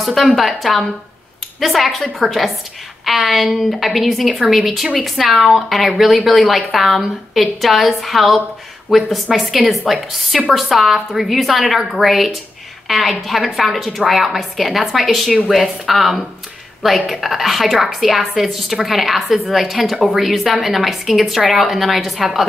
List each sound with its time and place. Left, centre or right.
0.0 s a woman's voice: centre